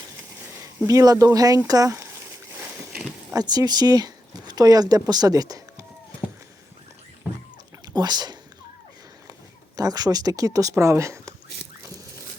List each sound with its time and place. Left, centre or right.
0.9 s speech: right
3.3 s speech: right
7.9 s speech: right
9.7 s speech: right